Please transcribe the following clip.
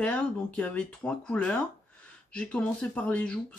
Perles, donc il y avait trois couleurs. J'ai commencé par les joues.